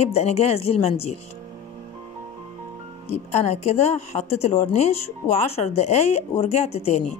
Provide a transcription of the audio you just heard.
نبدأ نجهز ليه المنديل. يبقى أنا كده حطيت الورنيش و10 دقايق ورجعت تاني.